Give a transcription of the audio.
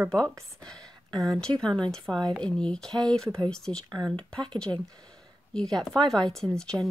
A box, and £2.95 in the UK for postage and packaging. You get 5 items.